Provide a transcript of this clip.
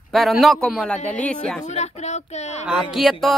Pero no como las Delicias. Honduras creo que Aquí es todo.